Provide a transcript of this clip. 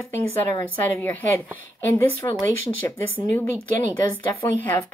Things that are inside of your head. And this relationship, this new beginning does definitely have